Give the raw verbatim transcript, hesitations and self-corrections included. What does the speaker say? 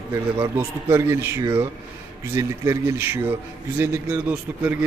De var. Dostluklar gelişiyor. Güzellikler gelişiyor. Güzellikleri, dostlukları.